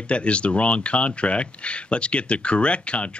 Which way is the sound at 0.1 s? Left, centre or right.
Left.